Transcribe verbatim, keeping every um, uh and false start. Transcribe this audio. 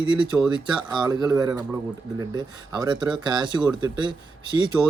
രീതിയിൽ ചോദിച്ച ആളുകൾ വരെ നമ്മളെ കൂട്ടത്തിലുണ്ട്. അവരെത്രയോ ക്യാഷ് കൊടുത്തിട്ട്, പക്ഷേ ഈ ചോ